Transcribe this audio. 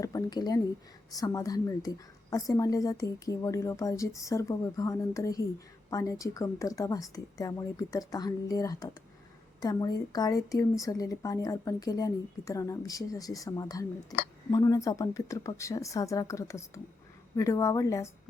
अर्पण केल्याने समाधान मिळते. असे मानले जाते की वडिलोपार्जित सर्व वैभवानंतरही पाण्याची कमतरता भासते, त्यामुळे पितर तहानलेले राहतात. त्यामुळे काळे तीळ मिसळलेले पाणी अर्पण केल्याने पितरांना विशेष असे समाधान मिळते. म्हणूनच आपण पितृपक्ष साजरा करत असतो. व्हिडिओ आवडल्यास.